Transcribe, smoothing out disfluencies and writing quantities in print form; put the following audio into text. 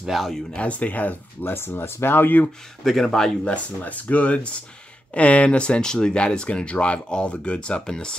Value. And as they have less and less value, they're going to buy you less and less goods. And essentially that is going to drive all the goods up in the